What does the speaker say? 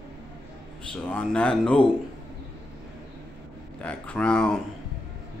So on that note, that crown.